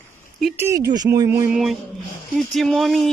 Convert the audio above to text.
И ты идешь, мой. И ты маме.